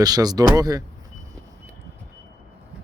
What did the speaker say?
Лише з дороги.